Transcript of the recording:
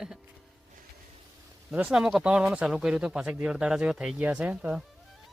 દોસ્તો, અમે કપા વણવાનું ચાલુ કર્યું તો પાંચેક દિવસ દાડા જેવા થઈ ગયા છે તો.